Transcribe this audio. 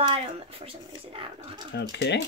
Bottom for some reason. I don't know how. Okay.